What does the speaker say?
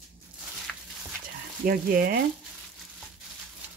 자, 여기에.